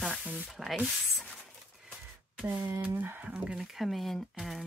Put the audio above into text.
That in place. Then I'm going to come in and